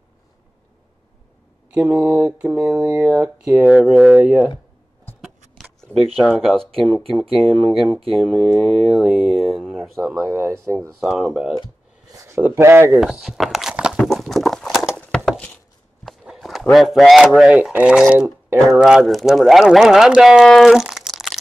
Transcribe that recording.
Camellia, Camellia. Big Sean calls Kim, Kim, Kim, Kim, Chameleon or something like that. He sings a song about it. For the Packers, Brett Favre and Aaron Rodgers, numbered out of 100.